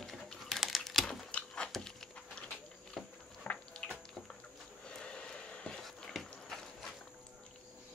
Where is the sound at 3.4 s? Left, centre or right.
Centre.